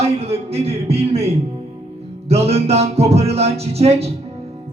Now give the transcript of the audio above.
Ayrılık nedir bilmeyin. Dalından koparılan çiçek.